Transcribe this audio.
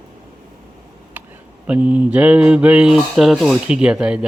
પણ જયભાઈ તરત ઓળખી ગયા હતા એ.